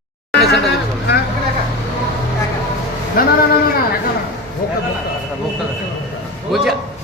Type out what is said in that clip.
না না না না না না, একা না। বলছি।